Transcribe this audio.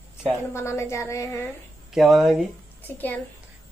क्या? चिकन बनाने जा रहे हैं। क्या बनाएगी? चिकन।